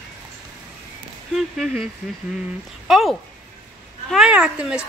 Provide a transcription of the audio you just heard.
Oh! Hi, Optimus.